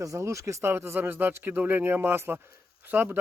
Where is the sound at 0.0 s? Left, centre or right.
Right.